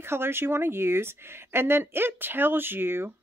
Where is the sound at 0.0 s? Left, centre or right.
Right.